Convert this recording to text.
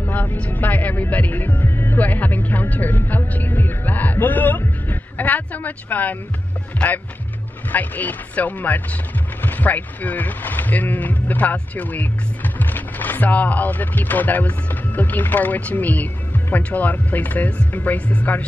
Loved by everybody who I have encountered. How cheesy is that? I've had so much fun. I ate so much fried food in the past 2 weeks. Saw all of the people that I was looking forward to meet. Went to a lot of places, embraced the Scottish